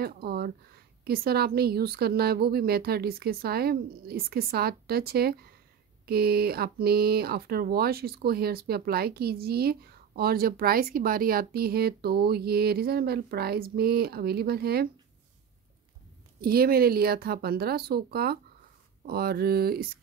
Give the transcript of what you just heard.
और किस तरह आपने यूज़ करना है वो भी मेथड इसके साथ टच है कि आपने आफ्टर वॉश इसको हेयर्स पे अप्लाई कीजिए। और जब प्राइस की बारी आती है तो ये रीज़नेबल प्राइस में अवेलेबल है। ये मैंने लिया था 1500 का और इस।